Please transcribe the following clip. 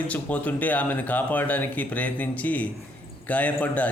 పోతుంటే ఆమెను కాపాడడానికి ప్రయత్నించి గాయపడ్డ.